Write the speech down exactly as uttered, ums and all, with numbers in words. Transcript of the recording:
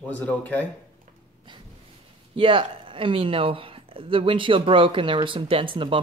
Was it okay? Yeah, I mean, no. The windshield broke and there were some dents in the bumper.